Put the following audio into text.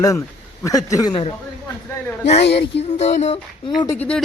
ഇവിടെ എത്തിയേക്കുന്നേരം ഞാൻ വിചാരിക്കും എന്തോലോ ഇങ്ങോട്ടേക്ക് ഇത്.